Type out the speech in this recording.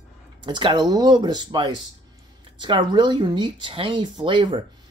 It's got a little bit of spice. It's got a really unique, tangy flavor.